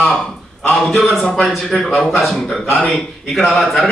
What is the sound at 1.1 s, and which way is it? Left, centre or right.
Speech, left.